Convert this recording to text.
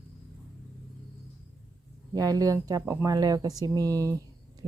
ยายเรื่องจับออกมาแล้วก็สิมี